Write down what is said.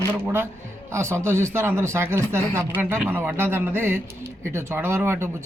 అందరూ కూడా సంతోషిస్తారు, అందరూ సహకరిస్తారు. తప్పకుండా మన వడ్డాది అన్నది ఇటు చోడవరం అటు.